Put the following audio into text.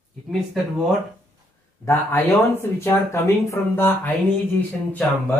It means that what? The ions which are coming from the ionization chamber.